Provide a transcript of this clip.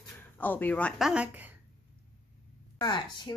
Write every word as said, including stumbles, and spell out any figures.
I'll be right back. All right, here